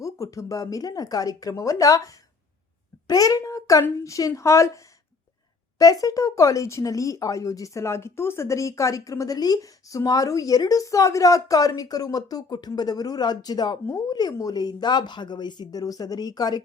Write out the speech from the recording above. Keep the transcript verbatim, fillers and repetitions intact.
ಕುಟುಂಬ ಮಿಲನ ಕಾರ್ಯಕ್ರಮವನ್ನ ಪ್ರೇರಣಾ ಕನ್ವೆನ್ಷನ್ ಹಾಲ್, ಪೆಸೆಟೋ ಕಾಲೇಜಿನಲ್ಲಿ ಆಯೋಜಿಸಲಾಗಿತ್ತು. ಸದರಿ ಕಾರ್ಯಕ್ರಮದಲ್ಲಿ ಸುಮಾರು ಎರಡು ಸಾವಿರ ಕಾರ್ಮಿಕರು ಮತ್ತು ಕುಟುಂಬದವರು ರಾಜ್ಯದ ಮೂಲೆ ಮೂಲೆಯಿಂದ ಭಾಗವಹಿಸಿದ್ದರು. ಸದರಿ ಕಾರ್ಯಕ್ರಮ.